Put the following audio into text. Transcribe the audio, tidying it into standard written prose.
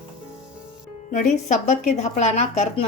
ನೋಡಿ, ಸಬ್ಬಕ್ಕಿದ ಹಪ್ಪಳನ ಕರ್ದ.